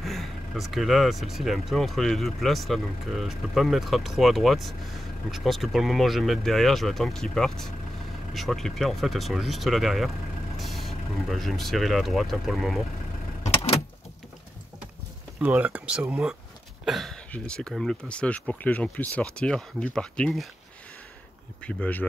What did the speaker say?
Parce que là, celle-ci, elle est un peu entre les deux places, là, donc je peux pas me mettre trop à droite. Donc je pense que pour le moment, je vais me mettre derrière, je vais attendre qu'ils partent. Et je crois que les pierres, en fait, elles sont juste là derrière. Donc bah, je vais me serrer là à droite, hein, pour le moment. Voilà, comme ça au moins, j'ai laissé quand même le passage pour que les gens puissent sortir du parking. Et puis bah, je vais